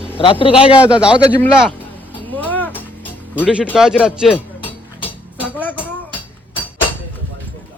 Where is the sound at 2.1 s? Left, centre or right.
Centre.